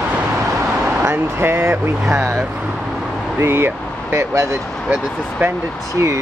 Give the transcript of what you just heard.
And here we have the bit where the suspended tube